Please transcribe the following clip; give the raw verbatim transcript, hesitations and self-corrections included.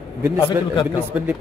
بالنسبة بالنسبة.